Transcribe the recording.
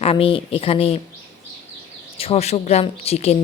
আমি এখানে 600 gram chicken.